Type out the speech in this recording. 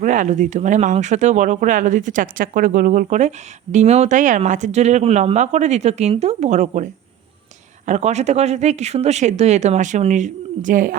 করে আলু দিত, মানে মাংসতেও বড় করে আলু দিত, চাকচাক করে গোল গোল করে, ডিমেও তাই, আর মাছের ঝোলে এরকম লম্বা করে দিত কিন্তু বড় করে। আর কষাতে কষাতে কী সুন্দর সেদ্ধ হয়ে যেত মাসিমণির যে।